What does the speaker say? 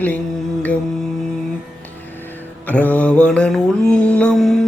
லிங்கம். ராவணன் உள்ளம்.